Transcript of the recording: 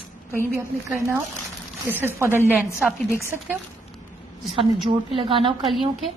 कहीं भी आपने करना हो। This is for the lengths, आप ये देख सकते हो, जिस आपने जोड़ पे लगाना हो कलियों के।